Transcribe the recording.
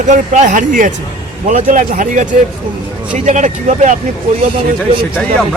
প্রায় হারিয়ে গেছে বলা চলে, একদম হারিয়ে গেছে। সেই জায়গাটা কিভাবে আপনি পরিকল্পনা সেটাই আমরা।